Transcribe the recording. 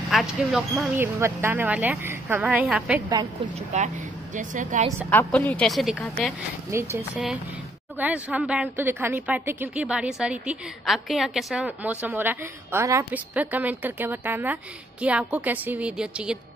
आज के व्लॉग में हम ये भी बताने वाले हैं, हमारे यहाँ पे एक बैंक खुल चुका है। जैसे गाइस आपको नीचे से दिखाते हैं, नीचे से। तो गाइस हम बैंक तो दिखा नहीं पाए थे क्योंकि बारिश आ रही थी। आपके यहाँ कैसा मौसम हो रहा है और आप इस पर कमेंट करके बताना कि आपको कैसी वीडियो चाहिए।